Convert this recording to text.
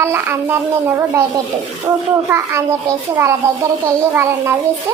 వాళ్ళ అందరినీ నువ్వు భయపెట్టు, ఊహ అని చెప్పేసి వాళ్ళ దగ్గరికి వెళ్ళి వాళ్ళని నవ్విస్తే.